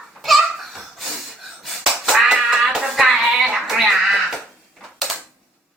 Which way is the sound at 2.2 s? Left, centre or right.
Right.